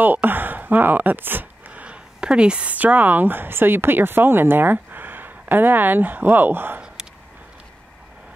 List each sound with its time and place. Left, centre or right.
0.0 s speech: right
1.7 s a sound: right
2.7 s speech: right